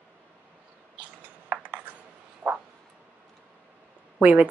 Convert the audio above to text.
We would